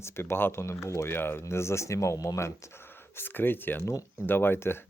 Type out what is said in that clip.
Принципі, багато не було. Я не заснімав момент вскриття. Ну, давайте.